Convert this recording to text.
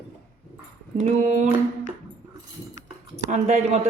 নুন আন্দাজ মতো।